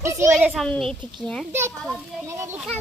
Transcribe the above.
इसी वजह से हम इतनी किए हैं। देखो मैंने लिखा।